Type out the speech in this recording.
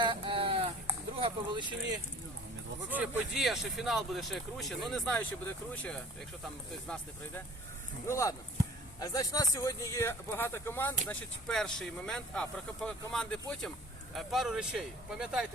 Друга по величині вообще подія, що фінал буде ще круче. Ну, не знаю, чи буде круче, якщо там хтось з нас не пройде. Ну ладно. А значить, у нас сьогодні є багато команд. Значить, перший момент. А, про команди потім. Пару речей. Пам'ятайте.